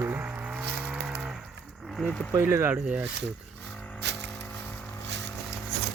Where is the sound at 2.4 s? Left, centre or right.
Right.